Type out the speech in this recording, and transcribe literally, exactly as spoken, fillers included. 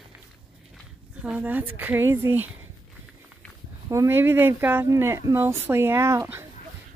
Oh, that's crazy. Well, maybe they've gotten it mostly out.